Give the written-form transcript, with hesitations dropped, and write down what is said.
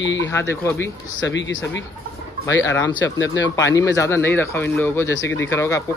यहाँ देखो अभी सभी की सभी भाई आराम से अपने अपने पानी में ज़्यादा नहीं रखा हूँ इन लोगों को, जैसे कि दिख रहा होगा आपको।